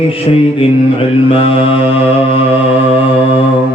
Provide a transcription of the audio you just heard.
شيء علما.